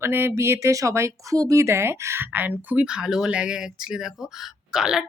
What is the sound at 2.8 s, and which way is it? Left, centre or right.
Speech, centre.